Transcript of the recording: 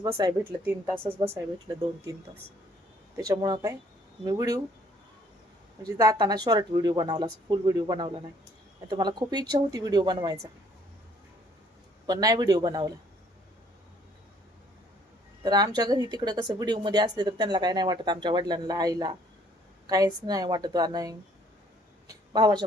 बसाय भेटलं, 3 तासच बसाय भेटलं, 2-3 तास. त्याच्यामुळं काय मी व्हिडिओ म्हणजे जाताना शॉर्ट व्हिडिओ बनवला, फुल व्हिडिओ बनवला नाही. तर मला खूप इच्छा होती व्हिडिओ बनवायचा, पण नाही व्हिडिओ बनवला. तर आमच्या घरी तिकडं कसं व्हिडिओमध्ये असले तर त्यांना काय नाही वाटत, आमच्या वडिलांना, आईला काहीच नाही वाटत. नाही भावाच्या.